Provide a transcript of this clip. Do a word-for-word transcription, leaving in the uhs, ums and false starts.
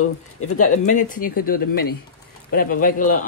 If you got the mini thing, you could do the mini. But I have a regular.